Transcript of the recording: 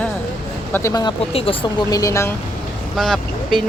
Pati mga puti gustong bumili ng mga Pinoy.